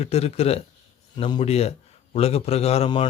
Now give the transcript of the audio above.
இருக்கிற நம்முடைய உலக பிரகாரமான.